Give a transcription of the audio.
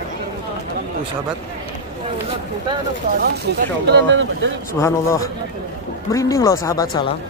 Tuh sahabat. Masya Allah. Subhanallah. Merinding loh sahabat salam.